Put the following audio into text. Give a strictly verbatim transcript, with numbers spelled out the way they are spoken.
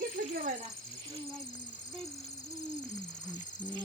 घेतलं जेवायला.